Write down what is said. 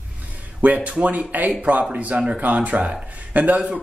We had 28 properties under contract, and those were